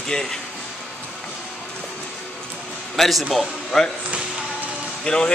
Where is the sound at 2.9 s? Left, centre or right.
Centre.